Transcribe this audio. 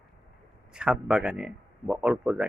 ছাদ বাগানে বা অল্প জায়গায়।